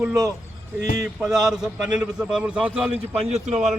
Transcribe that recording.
స్కూల్లో ఈ 16, 12, 13 సంవత్సరాల నుంచి పనిచేస్తున్న వాళ్ళని.